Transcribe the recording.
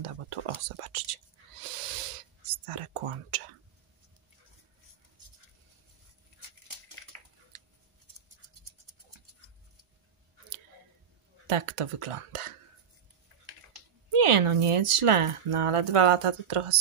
Bo tu, o, zobaczcie, stare kłącze. Tak to wygląda. Nie, no nie jest źle, no ale 2 lata to trochę.